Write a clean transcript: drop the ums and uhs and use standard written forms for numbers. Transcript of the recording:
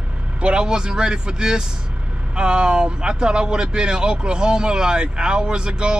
But I wasn't ready for this. I thought I would have been in Oklahoma like hours ago.